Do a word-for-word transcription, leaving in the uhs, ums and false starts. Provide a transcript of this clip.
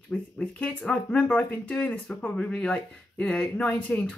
with, with kids. And I remember I've been doing this for probably like, you know, nineteen,